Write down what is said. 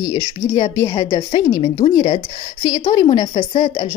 إشبيليا بهدفين من دون رد في إطار منافسات.